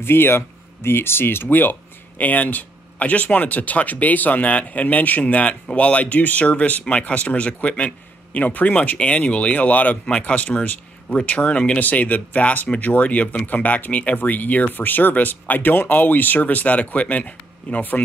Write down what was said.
via the seized wheel. And I just wanted to touch base on that and mention that while I do service my customers' equipment, pretty much annually, a lot of my customers return. I'm going to say the vast majority of them come back to me every year for service. I don't always service that equipment, from